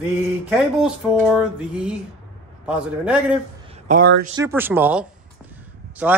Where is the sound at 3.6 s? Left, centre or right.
Right.